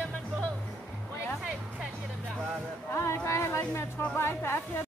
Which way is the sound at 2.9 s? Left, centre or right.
Left.